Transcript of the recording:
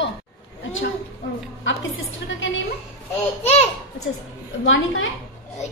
अच्छा, और आपकी सिस्टर का क्या नेम है? अच्छा, वानी का है?